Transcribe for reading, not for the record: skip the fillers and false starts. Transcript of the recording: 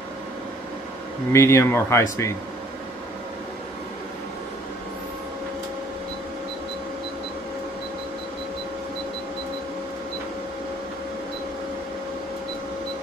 Medium or high speed.